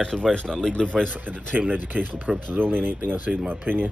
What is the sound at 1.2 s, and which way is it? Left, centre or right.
Speech, right.